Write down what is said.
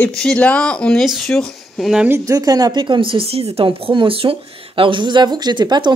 Et puis là, on a mis deux canapés comme ceci, ils étaient en promotion. Alors je vous avoue que j'étais pas tentée.